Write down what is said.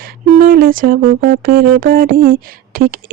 নইলে যাব বাপের বাড়ি। ঠিক।